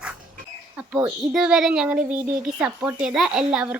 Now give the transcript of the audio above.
അപ്പോൾ ഇതുവരെ ഞങ്ങളുടെ വീഡിയോയ്ക്ക് സപ്പോർട്ട് ചെയ്ത എല്ലാവർക്കും.